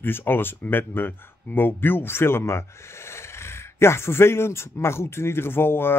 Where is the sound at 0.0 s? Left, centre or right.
Left.